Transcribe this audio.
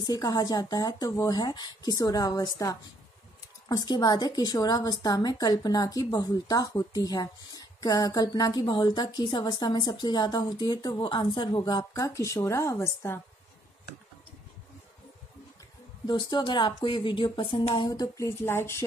किसे कहा जाता है? तो वो है किशोरावस्था। उसके बाद है किशोरावस्था में कल्पना की बहुलता होती है। कल्पना की बहुलता किस अवस्था में सबसे ज्यादा होती है? तो वो आंसर होगा आपका किशोरावस्था। दोस्तों अगर आपको ये वीडियो पसंद आए हो तो प्लीज़ लाइक, share.